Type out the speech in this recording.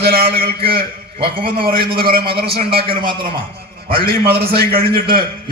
ചില ആളുകൾക്ക് വഖഫ് എന്ന് പറയുന്നത് കുറെ മദ്രസ ഉണ്ടാക്കൽ മാത്രമാണ്. പള്ളിയും മദ്രസയും കഴിഞ്ഞിട്ട്.